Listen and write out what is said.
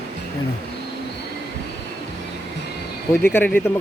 Ano. Pwede ka rin dito.